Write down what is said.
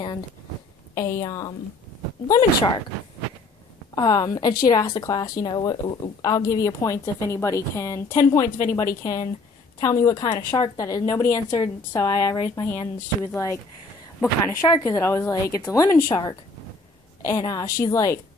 And a lemon shark. And she had asked the class, you know, I'll give you a point if anybody can, 10 points if anybody can tell me what kind of shark that is. Nobody answered, so I raised my hand, and she was like, what kind of shark is it? I was like, it's a lemon shark. And she's like,